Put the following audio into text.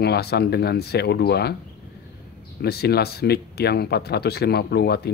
Pengelasan dengan CO2. Mesin las MIG yang 450 watt.